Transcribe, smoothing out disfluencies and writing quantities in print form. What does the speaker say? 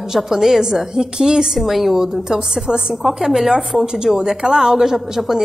Japonesa, riquíssima em iodo. Então, você fala assim, qual que é a melhor fonte de iodo? É aquela alga japonesa.